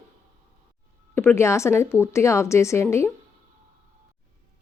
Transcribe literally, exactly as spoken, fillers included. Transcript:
ఇప్పుడు గ్యాస్ అనేది పూర్తిగా ఆఫ్ చేసేయండి.